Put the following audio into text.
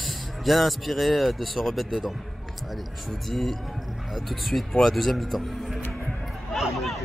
Bien inspiré de se remettre dedans. Allez, je vous dis à tout de suite pour la deuxième mi-temps.